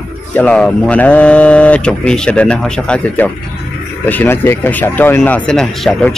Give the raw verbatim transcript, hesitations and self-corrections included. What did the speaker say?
Cho là mua nó trồng phi sẽ đến nó họ sẽ khá cho chồng rồi xin nó chế cái sạt trôi nó sẽ là sạt trôi.